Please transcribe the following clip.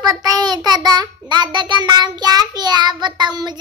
पता ही नहीं था दादा का नाम क्या है, फिर आप बताओ मुझे।